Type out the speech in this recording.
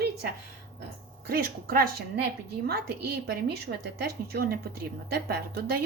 Кришку краще не підіймати і перемішувати теж нічого не потрібно. Тепер додаю.